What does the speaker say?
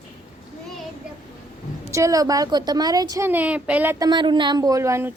ચલો બાળકો, તમારે છે ને પહેલાં તમારું નામ બોલવાનું.